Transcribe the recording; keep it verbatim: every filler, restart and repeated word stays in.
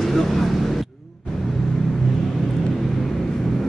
Two.